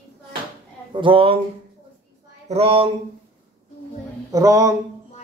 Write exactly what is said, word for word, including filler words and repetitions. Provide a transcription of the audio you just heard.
Wrong, wrong, wrong.